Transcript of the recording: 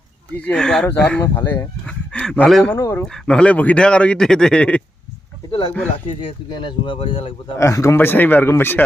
কি যে হ'ব আৰু যাৱাত মই ভালে। নহ'লে মানুহ আৰু। নহ'লে বহি থাক আৰু কি। সেইটো লাগিব লাঠি, যিহেতু এনে জোঙা পাৰি লাগিব তাৰ। গম পাইছা এইবাৰ, গম পাইছা।